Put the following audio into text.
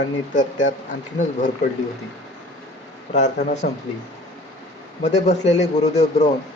तर त्यात आणखीनच भर पडली होती. प्रार्थना संपली. मध्ये बसलेले गुरुदेव द्रोण.